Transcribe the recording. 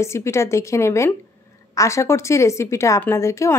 রেসিপিটা দেখে নেবেন। আশা করছি রেসিপিটা আপনাদেরকে।